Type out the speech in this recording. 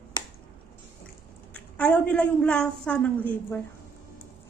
Ayaw nila yung lasa ng liver.